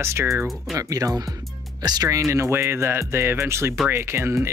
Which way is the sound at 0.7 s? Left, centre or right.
Right.